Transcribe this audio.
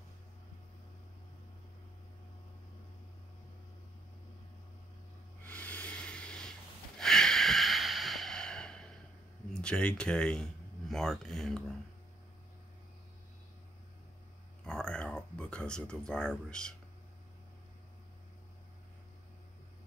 J.K., Mark Ingram are out because of the virus.